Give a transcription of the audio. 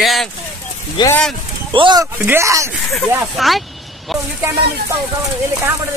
Gang gang ओ gang. यो camera यसले कहाँबाट?